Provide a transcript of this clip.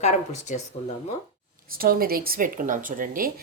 కారం పులుసు చేసుకుందాము. స్టవ్ మీద ఎగ్స్ పెట్టుకున్నాం చూడండి.